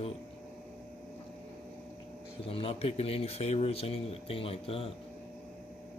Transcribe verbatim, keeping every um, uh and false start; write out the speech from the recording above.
Because I'm not picking any favorites, anything like that.